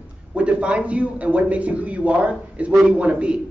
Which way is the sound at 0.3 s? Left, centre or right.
Centre.